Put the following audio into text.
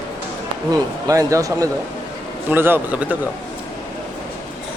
Nine যাও, সামনে যাও, তোমরা যাও, ভিতরে যাও।